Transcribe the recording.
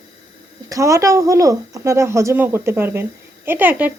খাওয়াটাও হলো, আপনারা হজমও করতে পারবেন। এটা একটা।